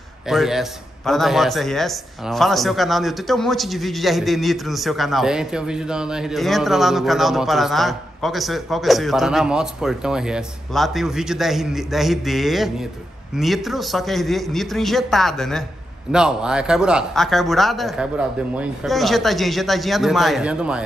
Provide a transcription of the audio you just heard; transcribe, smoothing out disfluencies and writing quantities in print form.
RS. Paraná Motos RS. Fala seu canal no YouTube. Tem um monte de vídeo de RD Nitro no seu canal. Tem um vídeo na RD. Entra lá no canal do Paraná. Qual que é seu YouTube? Paraná Motos Portão RS. Lá tem o vídeo da RD Nitro. Nitro, só que é RD Nitro injetada, né? Não, é carburada. A carburada? É carburada, demônio carburada. E a injetadinha? Injetadinha do Maia. Injetadinha do Maia.